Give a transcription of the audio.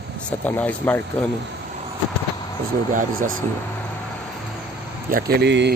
Satanás marcando os lugares assim. E aquele